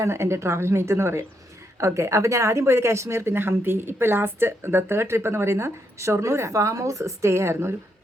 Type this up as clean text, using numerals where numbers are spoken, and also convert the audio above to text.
ആണ് എന്റെ travel mate എന്ന് പറയും. ഓക്കെ, അപ്പോൾ ഞാൻ ആദ്യം പോയത് കാശ്മീർ, പിന്നെ ഹംപി. ഇപ്പോൾ last the third trip എന്ന് പറയുന്നത് ഷൊർണൂർ farm house stay ആയിരുന്നു. ഒരു